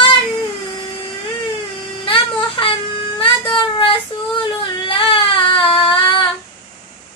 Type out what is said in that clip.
Anna Muhammadar Rasulullah.